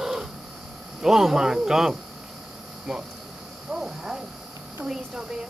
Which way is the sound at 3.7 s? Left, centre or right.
Centre.